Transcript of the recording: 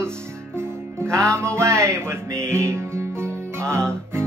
Come away with me.